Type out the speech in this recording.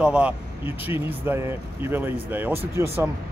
I čin izdaje i veleizdaje. Osetio sam